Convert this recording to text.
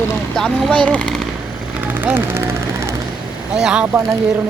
Daming wire oh. Ayun. Ay haba ng yero.